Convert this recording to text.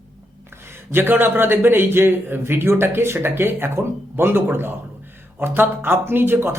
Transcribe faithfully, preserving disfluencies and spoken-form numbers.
যে কারণে আপনারা দেখবেন এই যে ভিডিওটাকে সেটাকে এখন বন্ধ করে দেওয়া হলো। অর্থাৎ আপনি যে কথা।